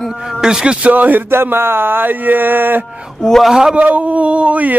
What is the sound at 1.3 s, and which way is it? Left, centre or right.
Speech, right.